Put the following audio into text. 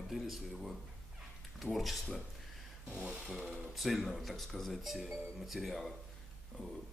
Модели своего творчества, вот, цельного, так сказать, материала.